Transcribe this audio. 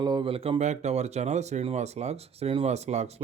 Hello, welcome back to our channel Srinivas vlogs. Srinivas లాగ్స్లో.